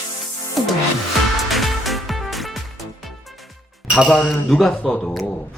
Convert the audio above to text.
가발은 누가 써도.